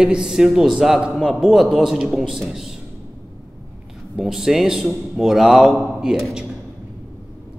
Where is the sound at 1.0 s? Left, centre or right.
Centre.